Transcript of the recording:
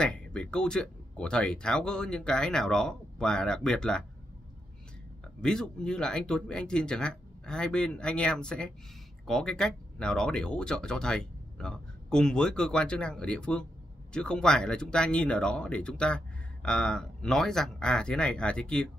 Về câu chuyện của thầy, tháo gỡ những cái nào đó, và đặc biệt là ví dụ như là anh Tuấn với anh Thìn chẳng hạn, hai bên anh em sẽ có cái cách nào đó để hỗ trợ cho thầy đó, cùng với cơ quan chức năng ở địa phương, chứ không phải là chúng ta nhìn ở đó để chúng ta nói rằng à thế này à thế kia.